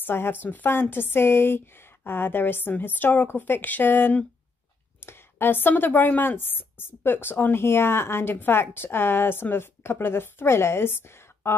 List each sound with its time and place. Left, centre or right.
0.0 s a woman's voice: left